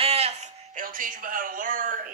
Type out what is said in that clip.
Math. It'll teach them how to learn.